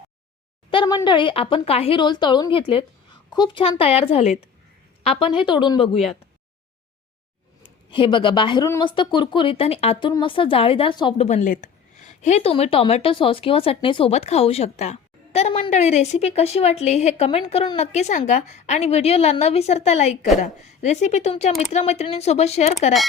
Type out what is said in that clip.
तर मंडळी, आपण काही रोल तळून घेतलेत, खूप छान तयार झालेत. आपण हे तोडून बघूयात. हे बघा, बाहेरून मस्त कुरकुरीत आणि आतून मस्त जाळीदार सॉफ्ट बनलेत. हे तुम्ही टोमॅटो सॉस किंवा चटणीसोबत खाऊ शकता. तर मंडळी, रेसिपी कशी वाटली हे कमेंट करून नक्की सांगा आणि व्हिडिओला न विसरता लाईक करा. रेसिपी तुमच्या मित्रमैत्रिणींसोबत शेअर करा.